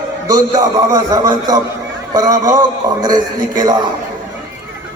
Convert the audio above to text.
दोनदा बाबासाहेबांचा पराभव काँग्रेसने केला.